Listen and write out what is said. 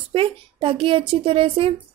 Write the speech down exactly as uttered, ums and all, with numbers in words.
पे, ताकि अच्छी तरह से।